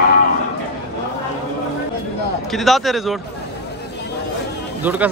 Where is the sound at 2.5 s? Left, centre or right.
Centre.